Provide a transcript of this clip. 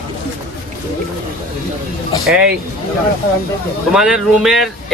এই তোমাদের রুমের।